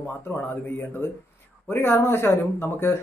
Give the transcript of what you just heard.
മാത്രമാണ് ആദ്യമേ ചെയ്യേണ്ടത്. ഒരു കാരണവശാലും നമുക്ക്